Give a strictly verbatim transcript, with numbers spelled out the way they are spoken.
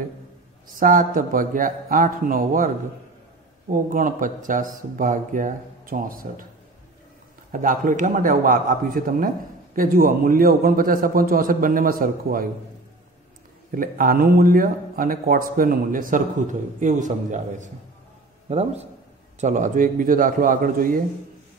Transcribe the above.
સાત ભાગ્યા આઠનો વર્ગ ઓગણપચાસ ભાગ્યા ચોસઠ. આ દાખલો એટલા માટે આવું આપ્યું છે તમને કે જુઓ, મૂલ્ય ઓગણપચાસ અપોન ચોસઠ બંનેમાં સરખું આવ્યું, એટલે આનું મૂલ્ય અને કોટ સ્ક્વેરનું મૂલ્ય સરખું થયું એવું સમજાવે છે, બરાબર છે? ચલો, હજુ એક બીજો દાખલો આગળ જોઈએ.